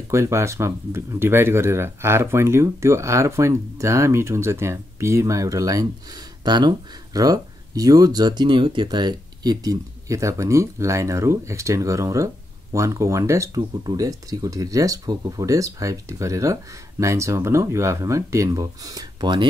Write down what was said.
Equal पार्ट्समा divide गरेर are point लिउँ। त्यो are point जहाँ मिट हुन्छ त्यहाँ पीमा एउटा लाइन तानौँ र यो जति नै हो त्यता यति यता पनि लाइनहरू एक्सटेन्ड गरौँ र 1 को 1 ड्यास, 2 को 2 ड्यास, 3 को 3 ड्यास, 4 को 4 ड्यास, 5 गरेर 9 सम्म बनाऊ। यो आफैमा 10 भयो भने।